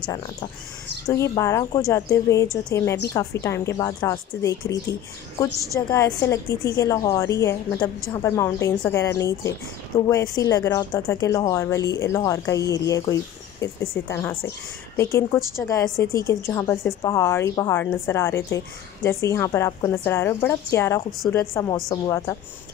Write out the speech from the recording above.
जाना था। तो ये 12 को जाते हुए जो थे, मैं भी काफ़ी टाइम के बाद रास्ते देख रही थी। कुछ जगह ऐसे लगती थी कि लाहौर ही है, मतलब जहाँ पर माउंटेन्स वगैरह नहीं थे तो वो ऐसे ही लग रहा होता था कि लाहौर का ही एरिया है कोई इसी तरह से। लेकिन कुछ जगह ऐसे थी कि जहाँ पर सिर्फ पहाड़ ही पहाड़ नज़र आ रहे थे, जैसे यहाँ पर आपको नज़र आ रहा है। बड़ा प्यारा खूबसूरत सा मौसम हुआ था।